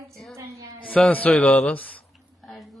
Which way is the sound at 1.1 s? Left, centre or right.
Left.